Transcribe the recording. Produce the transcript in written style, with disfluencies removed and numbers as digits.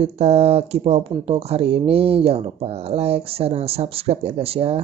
Berita K-pop untuk hari ini. Jangan lupa like, share, dan subscribe ya guys ya.